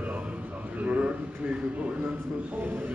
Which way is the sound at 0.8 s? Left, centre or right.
Right.